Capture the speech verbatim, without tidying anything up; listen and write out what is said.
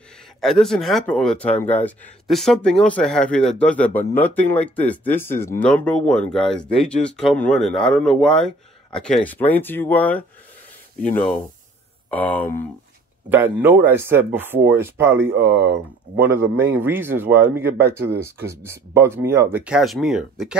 It doesn't happen all the time, guys. There's something else I have here that does that, but nothing like this. This is number one, guys. They just come running. I don't know why. I can't explain to you why. You know, um, that note I said before is probably uh, one of the main reasons why. Let me get back to this because this bugs me out. The cashmere. The